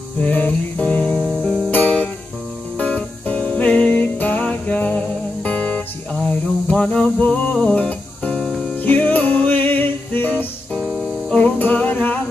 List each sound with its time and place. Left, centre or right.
0.2 s music: centre
1.1 s music: centre
1.7 s music: centre
6.2 s a sound: centre
7.6 s music: centre
8.5 s music: centre
8.8 s music: left
10.7 s music: centre
11.3 s music: left